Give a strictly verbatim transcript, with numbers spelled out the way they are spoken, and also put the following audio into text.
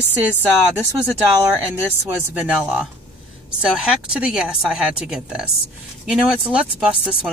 This is, uh, this was a dollar, and this was vanilla. So heck to the yes, I had to get this. You know what? So let's bust this one.